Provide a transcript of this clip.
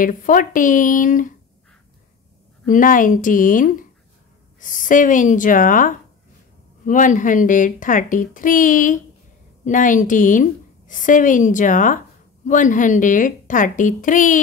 14, 19 7 ja 133, 19 7 ja 133.